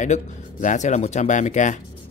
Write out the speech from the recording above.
Đức, giá sẽ là 130k.